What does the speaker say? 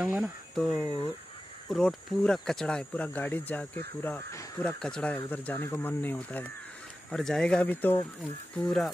जाऊँगा ना तो रोड पूरा कचड़ा है, पूरा गाड़ी जाके पूरा पूरा कचड़ा है, उधर जाने को मन नहीं होता है। और जाएगा भी तो पूरा।